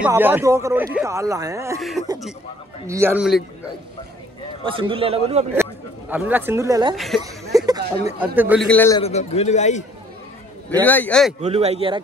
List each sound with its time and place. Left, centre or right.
0.0 s a man's voice: centre
4.6 s speech: centre
5.5 s a woman's voice: centre
7.2 s a sound: centre
8.4 s a man's voice: centre
10.7 s a man's voice: centre
11.4 s speech: centre